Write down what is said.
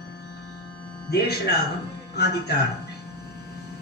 Desharagam Aditalam.